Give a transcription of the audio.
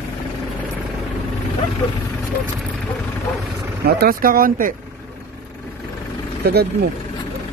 Matras ka konti. Sagad mo.